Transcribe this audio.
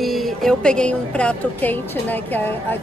E eu peguei um prato quente, né, que é